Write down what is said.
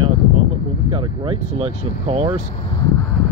Now at the moment, but we've got a great selection of cars.